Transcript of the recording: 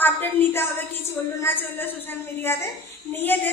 Update নিতে হবে কি চললো না চললো সোশ্যাল মিডিয়াতে নিয়ে।